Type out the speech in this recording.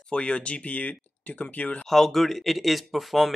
for your GPU to compute how good it is performing.